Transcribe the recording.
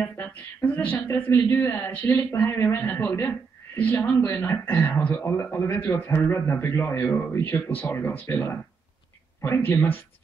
Men så jeg skjønte det, så ville du skylde litt på Harry Redknapp òg, du. Ikke la han gå unna. Altså, alle vet jo at Harry Redknapp er glad i kjøp og salg av spillere. Og egentlig mest.